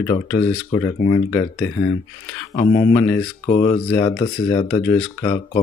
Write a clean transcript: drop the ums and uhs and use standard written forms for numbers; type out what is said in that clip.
Doctors इसको recommend करते हैं। अमूमन इसको ज़्यादा से ज़्यादा जो इसका।